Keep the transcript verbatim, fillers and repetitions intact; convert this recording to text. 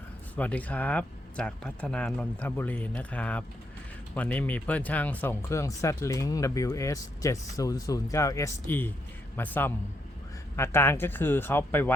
สวัสดีครับ จากพัฒนานนทบุรีนะครับ วันนี้มีเพื่อนช่างส่งเครื่อง Z-Link ดับเบิลยู เอส เจ็ดศูนย์ศูนย์เก้า เอส อี มาซ่อม อาการก็คือเขาไปวัด